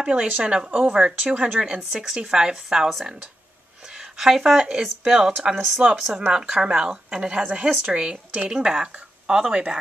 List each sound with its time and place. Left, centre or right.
0.0 s speech: centre
0.8 s a woman's voice: centre